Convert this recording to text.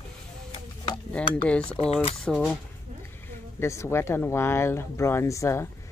Then there's also this Wet n Wild bronzer.